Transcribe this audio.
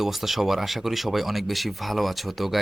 অবস্থা সবার? আশা করি সবাই অনেক বেশি ভালো আছো। তো।